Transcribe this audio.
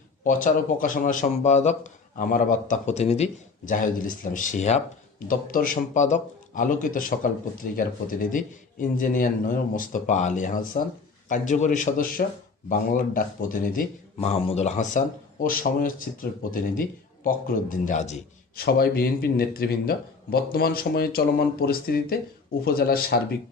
প্রচার ও প্রকাশনা সম্পাদক আমার বার্তা প্রতিনিধি জাহিদুল ইসলাম শিহাব, দপ্তর সম্পাদক আলোকিত সকাল পত্রিকার প্রতিনিধি ইঞ্জিনিয়ার নূর মোস্তফা আলী হাসান, কার্যকরী সদস্য বাংলার ডাক প্রতিনিধি মাহমুদুল হাসান ও সময়ের চিত্রের প্রতিনিধি ফখরুদ্দিন রাজি। সবাই বিএনপির নেতৃবৃন্দ। বর্তমান সময়ে চলমান পরিস্থিতিতে উপজেলার সার্বিক।